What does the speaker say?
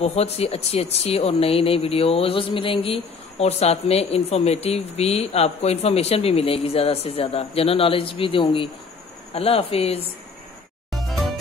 बहुत सी अच्छी अच्छी और नई नई वीडियोज़ मिलेंगी और साथ में इंफॉर्मेटिव भी, आपको इन्फॉर्मेशन भी मिलेगी, ज़्यादा से ज़्यादा जनरल नॉलेज भी दूंगी। अल्लाह हाफिज़।